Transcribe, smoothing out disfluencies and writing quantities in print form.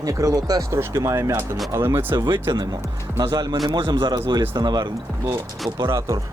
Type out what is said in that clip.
Крило теж трошки має м'ятину, але ми це витягнемо. На жаль, ми не можемо зараз вилізти наверх, бо оператор.